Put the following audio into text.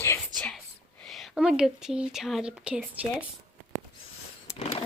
Keseceğiz. Ama Gökçe'yi çağırıp keseceğiz.